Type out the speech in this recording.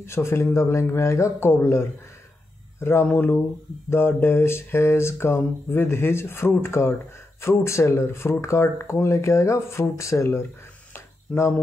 So filling the blank में आएगा cobbler. Ramulu the dash has come with his fruit cart. Fruit seller. Fruit cart कौन लेके आएगा? Fruit seller.